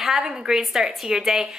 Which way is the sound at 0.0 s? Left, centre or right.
Centre.